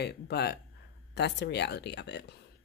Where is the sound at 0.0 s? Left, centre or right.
Left.